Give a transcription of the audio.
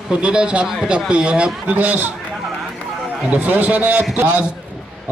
คนที่ได้แชมป์ประจำปีครับ Because and the first runner up.